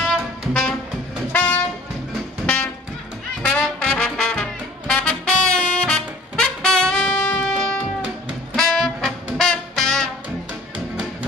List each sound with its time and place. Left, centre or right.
0.5 s music: centre
1.3 s train: left
2.4 s music: centre
3.4 s brass instrument: centre
8.5 s music: centre